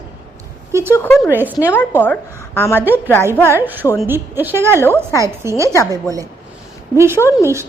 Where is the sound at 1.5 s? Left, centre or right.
Centre.